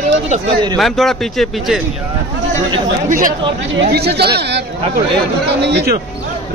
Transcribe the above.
Ma'am थोड़ा पीछे पीछे। पीछे चलना यार। नीचे।